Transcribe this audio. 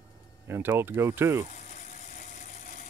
and tell it to go to.